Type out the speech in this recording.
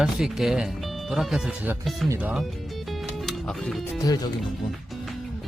할 수 있게 브라켓을 제작했습니다. 아, 그리고 디테일적인 부분.